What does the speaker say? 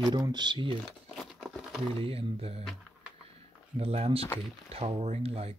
You don't see it really in the landscape towering like